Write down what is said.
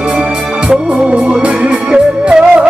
모를 때가.